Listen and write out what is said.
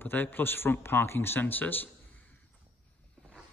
There, plus front parking sensors.